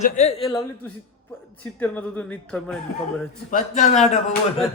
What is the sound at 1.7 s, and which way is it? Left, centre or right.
A man's voice, centre.